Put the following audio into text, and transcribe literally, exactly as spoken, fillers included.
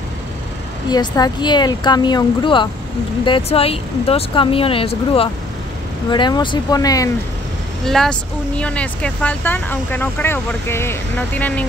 Y está aquí el camión grúa. De hecho hay dos camiones grúa. Veremos si ponen las uniones que faltan, aunque no creo porque no tienen ningún